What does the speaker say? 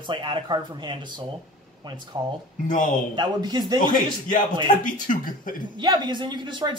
It's like add a card from hand to soul when it's called. No. That would, because then you could just... Yeah, but that'd be too good. Yeah, because then you could just ride